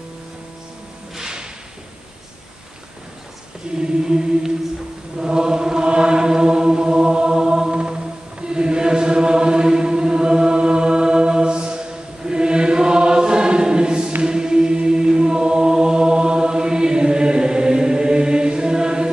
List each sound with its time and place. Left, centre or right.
1.1 s whip: centre
3.8 s choir: centre
5.1 s chant: centre
12.3 s choir: right
14.2 s chant: centre